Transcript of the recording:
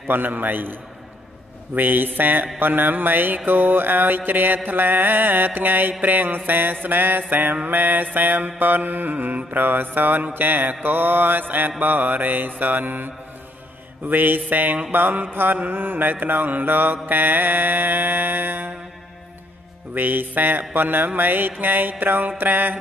ពណមីវិសាខពណមីគួរឲ្យជ្រះថ្លា ថ្ងៃព្រះសាស្តាសម្មាសម្ពុទ្ធប្រសូតចាកស្អាតបរិសុទ្ធវិសេងបំផុតនៅក្នុងលោកា។ វិសាខពណមីថ្ងៃត្រង់ត្រាស់។